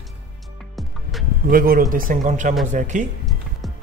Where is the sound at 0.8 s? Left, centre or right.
Centre.